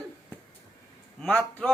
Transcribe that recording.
মাত্র।